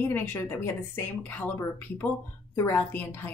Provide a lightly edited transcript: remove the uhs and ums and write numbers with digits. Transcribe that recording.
Need to make sure that we have the same caliber of people throughout the entire